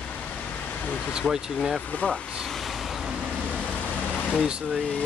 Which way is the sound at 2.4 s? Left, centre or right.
Centre.